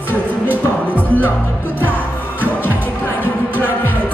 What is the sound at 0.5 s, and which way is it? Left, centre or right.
Music, right.